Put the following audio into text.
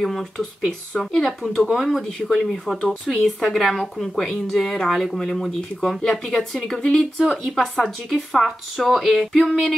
Molto spesso, ed è appunto come modifico le mie foto su Instagram o comunque in generale come le modifico, le applicazioni che utilizzo, i passaggi che faccio e più o meno.